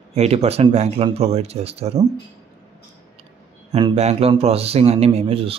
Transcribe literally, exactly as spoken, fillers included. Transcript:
Eighty percent bank loan provide చేస్తారు. And bank loan processing అన్నీ మేమే చూసుకుంటాం.